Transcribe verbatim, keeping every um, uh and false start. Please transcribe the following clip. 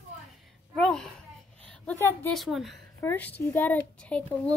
Bro, look at this one. First, you gotta take a look.